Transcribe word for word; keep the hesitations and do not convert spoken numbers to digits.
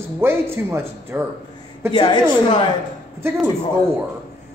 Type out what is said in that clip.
Way too much dirt. Yeah, it tried Particularly with Thor.